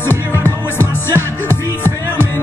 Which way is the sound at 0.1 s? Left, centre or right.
Left.